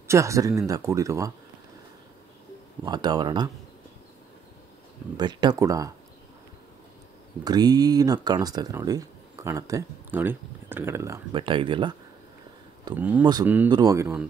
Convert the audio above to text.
ಹಚ್ಚ ಹಸಿರಿನಿಂದ ಕೂಡಿರುವ ವಾತಾವರಣ. ಬೆಟ್ಟ ಕೂಡ ಗ್ರೀನಾಗಿ ಕಾಣಿಸ್ತಾ ಇದೆ ನೋಡಿ, ಕಾಣುತ್ತೆ ನೋಡಿ. ಎದುರುಗಡೆಲ್ಲ ಬೆಟ್ಟ ಇದೆಯಲ್ಲ, ತುಂಬ ಸುಂದರವಾಗಿರುವಂಥ.